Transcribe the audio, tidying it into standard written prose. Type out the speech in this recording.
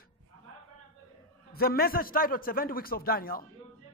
The message titled 70 Weeks of Daniel.